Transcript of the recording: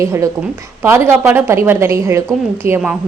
பாதுகாப்பான பரிவர்த்தனைகளுக்கும் முக்கியமாகும்.